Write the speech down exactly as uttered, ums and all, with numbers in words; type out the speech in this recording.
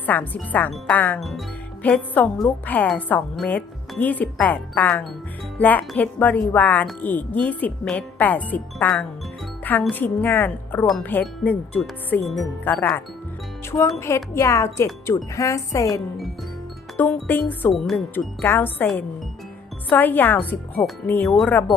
สามสิบสาม ตังค์เพชรทรงลูกแพรสองเม็ด ยี่สิบแปด ตังค์และเพชรบริวารอีก ยี่สิบ เม็ด แปดสิบ ตังค์ทั้งชิ้นงานรวมเพชร หนึ่งจุดสี่หนึ่ง กะรัต ช่วงเพชรยาว เจ็ดจุดห้า เซน ตุ้งติ้งสูง หนึ่งจุดเก้า เซน สร้อยยาว สิบหก นิ้วระบบ